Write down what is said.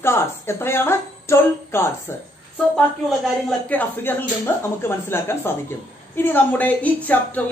Cards. എത്രയാണ്? 12 cards. So ബാക്കിയുള്ള കാര്യങ്ങളൊക്കെ ആ ഫിഗറിൽ നിന്ന് നമുക്ക് മനസ്സിലാക്കാൻ സാധിക്കും. ഇനി നമ്മുടെ ഈ ചാപ്റ്ററിലെ